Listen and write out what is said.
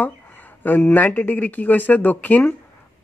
90 degree কি কৈছে? দক্ষিণ।